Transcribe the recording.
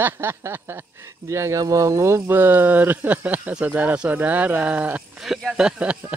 Dia nggak mau nguber, saudara-saudara. 3-1.